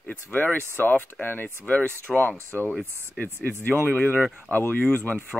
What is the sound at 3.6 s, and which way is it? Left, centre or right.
Speech, right.